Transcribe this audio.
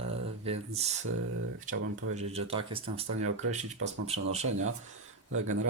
Więc chciałbym powiedzieć, że tak, jestem w stanie określić pasmo przenoszenia, ale generalnie.